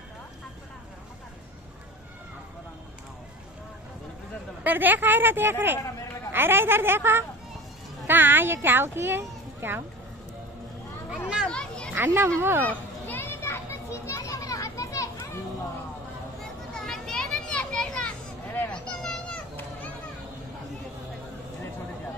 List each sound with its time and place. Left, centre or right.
4.6 s a child's voice: right
11.4 s a child's voice: centre
11.9 s a child's voice: right
12.6 s children playing: left
16.7 s children playing: centre
18.7 s a sound: centre